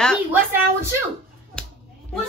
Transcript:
What's wrong with you?